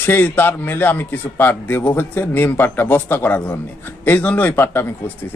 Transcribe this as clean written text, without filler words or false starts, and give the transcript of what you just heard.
সেই তার মেলে আমি কিছু পাট দেবো হচ্ছে নিম পাটটা বস্তা করার জন্য, এই জন্য ওই পাটটা আমি খুঁজতেছি।